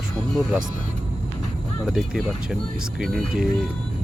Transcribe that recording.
সুন্দর রাস্তা। আপনারা দেখতেই পাচ্ছেন স্ক্রিনে যে।